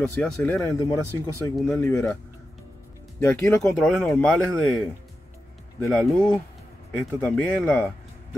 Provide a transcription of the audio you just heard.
Velocidad acelera, él demora 5 segundos en liberar. Y aquí los controles normales de la luz. Esto también, la.